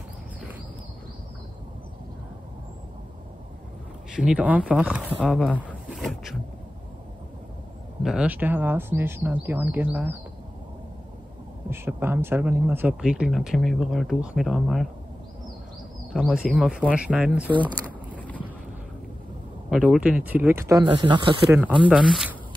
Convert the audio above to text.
Ist nicht einfach, aber geht schon. Und der erste heraus ist, dann die anderen gehen leicht. Ist der Baum selber nicht mehr so prickeln, dann komme ich überall durch mit einmal. Da muss ich immer vorschneiden so. Weil der alte nicht zu viel weg dann, also nachher für den anderen.